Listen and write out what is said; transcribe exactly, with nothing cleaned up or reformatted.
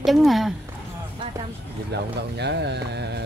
Trứng à. Vịt lộn con nhớ.